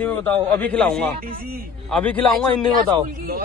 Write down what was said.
हिंदी में बताओ, अभी खिलाऊंगा, अभी खिलाऊंगा, हिंदी में बताओ।